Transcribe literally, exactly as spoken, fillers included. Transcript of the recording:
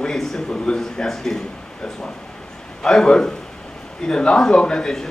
Way it's simple because it's cascading, that's one. However, in a large organization,